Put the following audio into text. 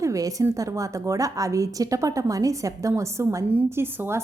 వేసిన తర్వాత కూడా అవి చిటపటమని శబ్దం వస్తూ మంచి సువాసన.